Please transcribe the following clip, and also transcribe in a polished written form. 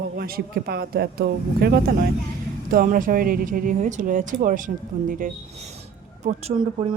ভগবান শিবকে পাওয়া তো এত মুখের কথা নয়। তো আমরা সবাই রেডি টেডি হয়ে চলে যাচ্ছি পরেশনাথ মন্দিরে। প্রচণ্ড পরিমাণ।